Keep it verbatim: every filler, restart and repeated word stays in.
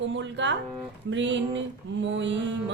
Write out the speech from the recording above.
কোমল গা, মৃন্ময়ী।